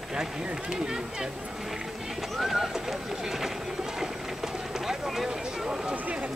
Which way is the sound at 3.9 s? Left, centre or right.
Centre.